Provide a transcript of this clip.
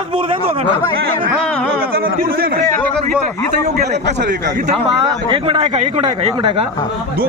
बोलू द्या दोघांना. इथं योग्य नाही. थांबा, एक मिनिट ऐका, एक मिनिट ऐका, एक मिनिट ऐका.